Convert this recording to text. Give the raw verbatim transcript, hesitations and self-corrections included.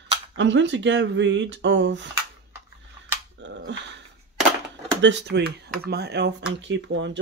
I'm going to get rid of uh, this three of my elf and keep one.